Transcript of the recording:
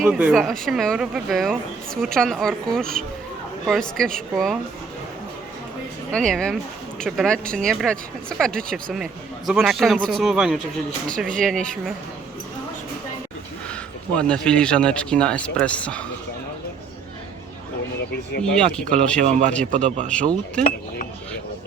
By był. Za 8 euro by był. Słuczan, Orkusz, polskie szkło. No nie wiem, czy brać, czy nie brać. Zobaczycie w sumie. Zobaczycie na końcu. podsumowaniu, czy wzięliśmy. Czy wzięliśmy. Ładne filiżaneczki na espresso. Jaki kolor się Wam bardziej podoba? Żółty?